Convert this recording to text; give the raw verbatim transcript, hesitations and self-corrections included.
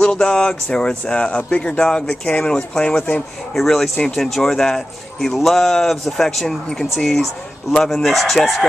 Little dogs. There was a, a bigger dog that came and was playing with him. He really seemed to enjoy that. He loves affection. You can see he's loving this chest scratch.